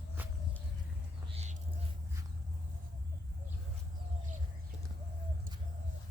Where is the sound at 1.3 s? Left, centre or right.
Right.